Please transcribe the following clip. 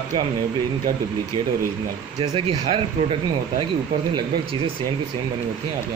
आपका मेबलिन का duplicate original, जैसा कि हर प्रोडक्ट में होता है कि ऊपर से लगभग चीज़ें same to same बनी होती हैं। आप।